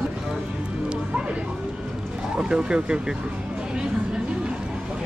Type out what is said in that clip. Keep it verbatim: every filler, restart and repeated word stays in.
Okay, okay, okay, okay, okay.